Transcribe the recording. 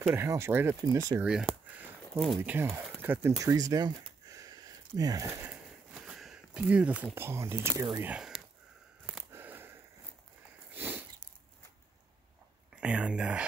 Put a house right up in this area. Holy cow. Cut them trees down. Man, beautiful pondage area. And